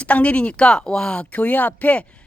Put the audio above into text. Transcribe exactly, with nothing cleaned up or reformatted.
딱 내리니까 와, 교회 앞에.